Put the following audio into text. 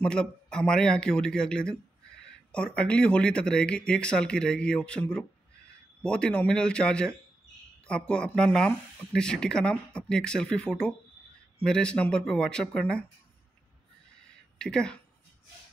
मतलब हमारे यहाँ की होली के अगले दिन, और अगली होली तक रहेगी, एक साल की रहेगी ये ऑप्शन ग्रुप। बहुत ही नॉमिनल चार्ज है। आपको अपना नाम, अपनी सिटी का नाम, अपनी एक सेल्फी फ़ोटो मेरे इस नंबर पे व्हाट्सअप करना है, ठीक है।